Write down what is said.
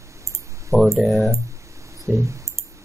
Border, see.